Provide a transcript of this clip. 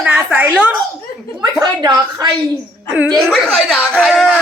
นาสายลุง กูไม่เคยด่าใคร กูไม่เคยด่าใครเลยนะ